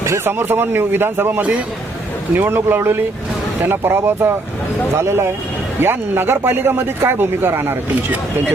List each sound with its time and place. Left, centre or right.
0.3 s speech: right